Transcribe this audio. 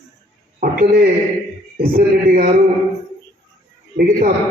అట్లనే ఎస్ఎన్ రెడ్డి గారు, మిగతా.